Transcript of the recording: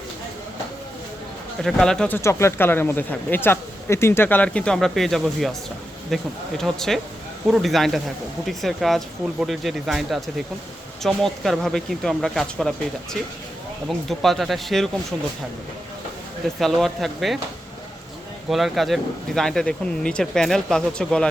এটার কালারটা হচ্ছে চকলেট কালারের মধ্যে থাকবে। এই তিনটা কালার কিন্তু আমরা পেয়ে যাবো ভিউয়ার্সরা। দেখুন, এটা হচ্ছে পুরো ডিজাইনটা থাকবে, বুটিক্সের কাজ, ফুল বডির যে ডিজাইনটা আছে দেখুন, চমৎকারভাবে কিন্তু আমরা কাজ করা পেয়ে যাচ্ছি। এবং দোপাট্টাটা সেরকম সুন্দর থাকবে। এটা সালোয়ার থাকবে, গলার কাজের ডিজাইনটা দেখুন, নিচের প্যানেল প্লাস হচ্ছে গলার।